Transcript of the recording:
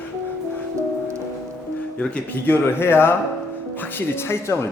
이렇게 비교를 해야 확실히 차이점을